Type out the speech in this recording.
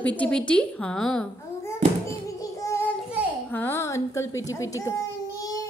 PT PT, हाँ हाँ, uncle PT PT.